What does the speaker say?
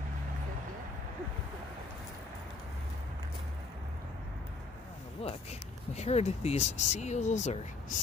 Look, we heard these seals or